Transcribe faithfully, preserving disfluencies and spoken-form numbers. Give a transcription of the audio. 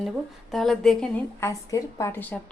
নেব। তাহলে দেখে নিন আজকের পাটিসাপটা।